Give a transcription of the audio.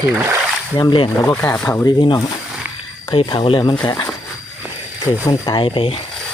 ยามแล้งก็บ่กล้าเผาเด้พี่น้อง เคยเผาแล้วมันก็ถืกมันตายไป